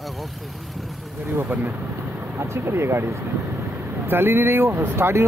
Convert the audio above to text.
I hope करी वो अपन ने। अच्छी करी है गाड़ी इसने। चल ही नहीं रही वो, स्टार्ट ही।